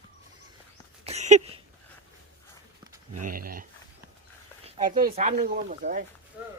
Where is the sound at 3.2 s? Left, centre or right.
Right.